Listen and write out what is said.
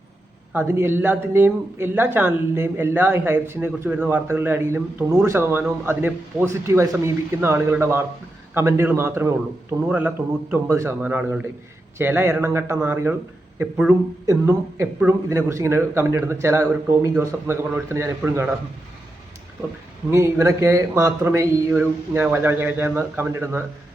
അതിന് എല്ലാത്തിന്റെയും എല്ലാ ചാനലിന്റെയും എല്ലാ ഹൈറിച്ചിനെ കുറിച്ച് വരുന്ന വാർത്തകളുടെ അടിയിലും 90% അതിനെ പോസിറ്റീവായി സമീപിക്കുന്ന ആളുകളുടെ കമൻറ്റുകൾ മാത്രമേ ഉള്ളൂ. 90 അല്ല, 99% ആളുകളുടെയും. ചില എരണം കെട്ട നാറികൾ എപ്പോഴും എന്നും എപ്പോഴും ഇതിനെക്കുറിച്ച് ഇങ്ങനെ കമന്റ് ഇടുന്ന ചില ഒരു ടോമി ജോസഫ് എന്നൊക്കെ പറഞ്ഞ ഒരുത്തനെ ഞാൻ എപ്പോഴും കാണാം. അപ്പം ഇവനൊക്കെ മാത്രമേ ഈ ഒരു ഇങ്ങനെ വല വല വല എന്ന കമന്റ് ഇടുന്ന.